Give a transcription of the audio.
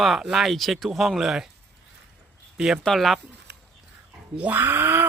ก็ไล่เช็คทุกห้องเลย เตรียมต้อนรับ ว้า